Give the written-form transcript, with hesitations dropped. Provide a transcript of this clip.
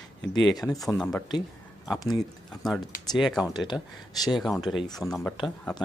দিয়ে এখানে ফোন নাম্বারটি আপনি আপনার যে অ্যাকাউন্ট এটা সে অ্যাকাউন্টের এই ফোন নাম্বারটা আপনার।